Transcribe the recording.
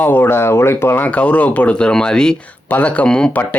அப்பாவோட உழைப்பெல்லாம் கௌரவப்படுத்துகிற மாதிரி பதக்கமும் பட்டை.